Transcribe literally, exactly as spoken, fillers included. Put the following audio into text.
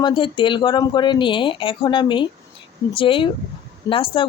মধ্যে তেল গরম করে নিয়ে এখন আমি যেই নাস্তা।